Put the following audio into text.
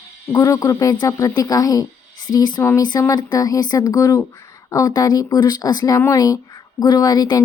गुरुकृपेचा प्रतीक आहे. श्री स्वामी समर्थ हे सद्गुरू अवतारी पुरुष असल्यामुळे गुरुवारी.